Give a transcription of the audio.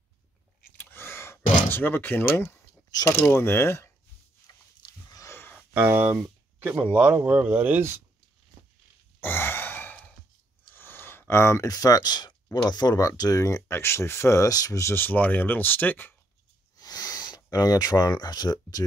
Right, so grab a kindling, chuck it all in there. Get my lighter, wherever that is. In fact, what I thought about doing actually first was just lighting a little stick. And I'm going to try and have to do